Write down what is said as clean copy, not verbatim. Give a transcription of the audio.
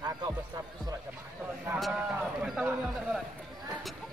Nah, kalau besar tu solat jamaah. Ketahuan yang tak solat.